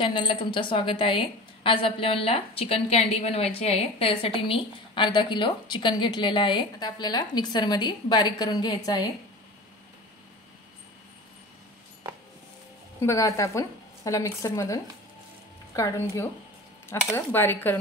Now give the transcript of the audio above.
चॅनलला तुमचं स्वागत आहे. आज आपल्याला चिकन कँडी बनवायची आहे. त्यासाठी मी अर्धा किलो चिकन घेतलेला आहे. आता आपल्याला मिक्सरमध्ये बारीक करून घ्यायचं आहे. बघा, आता आपण ह्याला मिक्सरमधून काढून घेऊ, असं बारीक करून.